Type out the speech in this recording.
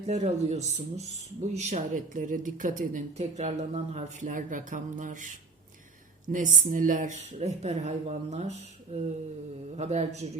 Alıyorsunuz. Bu işaretlere dikkat edin. Tekrarlanan harfler, rakamlar, nesneler, rehber hayvanlar, haberci.